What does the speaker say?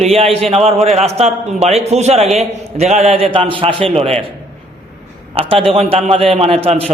লইয়া আইছইন, আওয়ার পরে রাস্তাত বাড়িত পৌঁছার আগে দেখা যায় যে তান শ্বাসে লড়ের। আস্তা দেখইন তান মাঝে মানে তান।